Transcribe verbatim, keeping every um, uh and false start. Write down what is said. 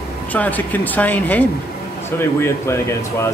Trying to contain him. It's going to be weird playing against Waz.